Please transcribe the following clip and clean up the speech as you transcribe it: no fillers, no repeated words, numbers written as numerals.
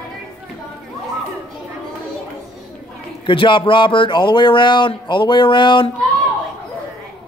Good job, Robert. All the way around, all the way around.